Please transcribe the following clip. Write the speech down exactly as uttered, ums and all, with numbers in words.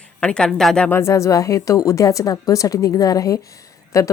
आणि कारण दादा माझा जो आहे तो उद्याच नागपूरसाठी निघणार आहे, तर तो.